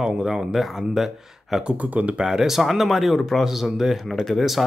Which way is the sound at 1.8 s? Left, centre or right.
Right.